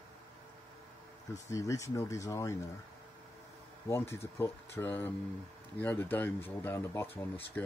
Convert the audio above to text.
Because the original designer wanted to put, you know, the domes all down the bottom on the skirt.